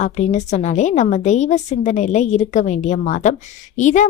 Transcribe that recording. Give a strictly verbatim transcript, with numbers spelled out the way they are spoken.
அப்படின்னு சொன்னாலே நம்ம தெய்வ சிந்தனையில் இருக்க வேண்டிய மாதம். இதை.